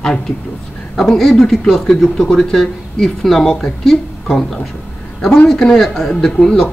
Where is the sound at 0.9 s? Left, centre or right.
Centre.